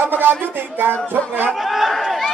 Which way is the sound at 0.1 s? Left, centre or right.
Right.